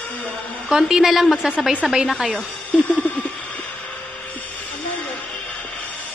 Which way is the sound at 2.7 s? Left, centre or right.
Left.